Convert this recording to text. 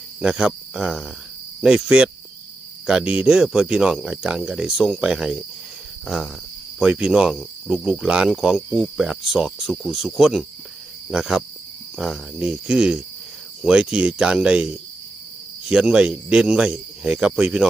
นะครับ ในเฟซ ก็ดีเด้อพ่อพี่น้อง อาจารย์ก็ได้ส่งไปให้ พ่อพี่น้องลูกๆหลานของปู่แปดศอกสุขุสุคน นะครับ นี่คือ หวยที่อาจารย์ได้ เขียนไว้เด่นไว้ให้กับพ่อพี่น้อง